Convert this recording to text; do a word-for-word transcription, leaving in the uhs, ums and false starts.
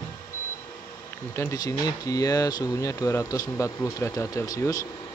Kemudian di sini dia suhunya dua ratus empat puluh derajat Celcius.